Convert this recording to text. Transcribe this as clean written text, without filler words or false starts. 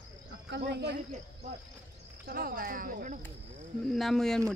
અક્કલ નહીં. ચલો, ગયા આવે. ના, હું.